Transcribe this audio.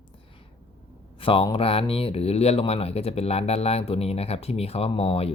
2 ร้านนี้หรือเลื่อนลงมาหน่อยก็จะเป็นร้านด้านล่างตัวนี้นะครับ ที่มีคำว่า more อยู่